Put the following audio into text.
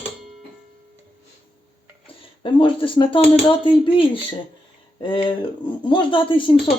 Ви можете сметани дати і більше. Можна дати і 700.